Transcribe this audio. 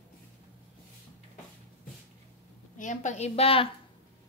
Ayan pang iba.